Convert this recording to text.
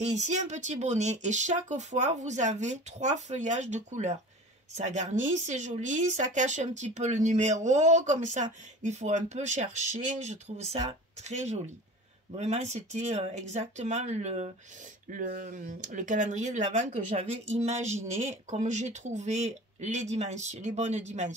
Et ici, un petit bonnet. Et chaque fois, vous avez trois feuillages de couleurs. Ça garnit, c'est joli, ça cache un petit peu le numéro. Comme ça, il faut un peu chercher. Je trouve ça très joli. Vraiment, c'était exactement le calendrier de l'Avent que j'avais imaginé. Comme j'ai trouvé les dimensions, les bonnes dimensions.